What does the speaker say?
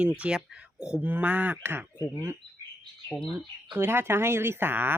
นเจี๊ยบคุ้มมากค่ะ คุ้ม คุ้ม คือถ้าจะให้ลิสา